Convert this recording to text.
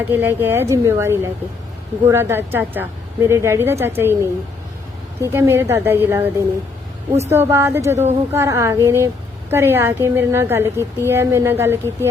کے لے کے آیا، ذمہ واری لے کے۔ گورا دا چاچا، میرے ڈیڈی دا چاچا ہی نہیں، ٹھیک ہے، میرے دادا جی لگدے نیں۔ اس توں بعد جدوں اوہ گھر آ گئے نیں، گھرے آ کے میرے نال گل کیتی ہے، میرے نال گل کیتی۔